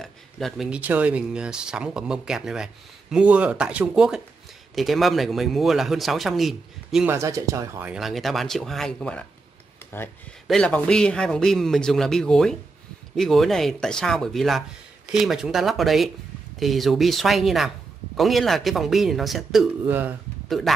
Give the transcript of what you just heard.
Đợt mình đi chơi mình sắm quả mâm kẹp này về, mua ở tại Trung Quốc ấy. Thì cái mâm này của mình mua là hơn 600.000, nhưng mà ra chợ trời hỏi là người ta bán 1,2 triệu các bạn ạ. Đấy. Đây là vòng bi, hai vòng bi mình dùng là bi gối. Bi gối này tại sao? Bởi vì là khi mà chúng ta lắp vào đây ấy, thì dù bi xoay như nào, có nghĩa là cái vòng bi này nó sẽ tự đảo.